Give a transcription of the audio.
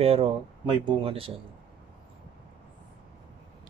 Pero may bunga na siya.